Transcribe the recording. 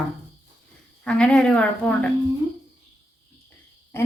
അങ്ങനെ ഒരു കുഴപ്പമുണ്ട്.